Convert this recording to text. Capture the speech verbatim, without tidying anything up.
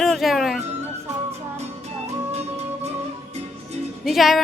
ചായ വേണേ? നീ ചായ.